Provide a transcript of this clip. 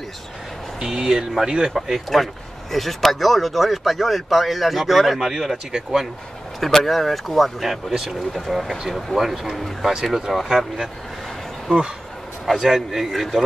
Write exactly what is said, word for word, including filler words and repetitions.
Y el marido es, es cubano. Es, es español, los dos son españoles. El, la señora, no, pero el marido de la chica es cubano. El marido es cubano. Ah, por eso le gusta trabajar, si los cubanos son para hacerlo trabajar, mirá. Uf, allá en, en, en